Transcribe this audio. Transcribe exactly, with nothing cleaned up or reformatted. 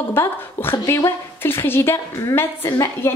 Bag وخبيوه في الفريجيدير، ما يعني.